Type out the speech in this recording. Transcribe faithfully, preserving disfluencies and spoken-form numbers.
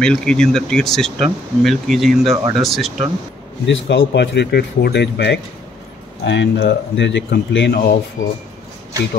Milk is in the teat system, milk is in the udder system. This cow parturited four days back, and uh, there is a complaint of uh, teat.